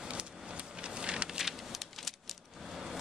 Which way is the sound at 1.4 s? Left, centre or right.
Centre.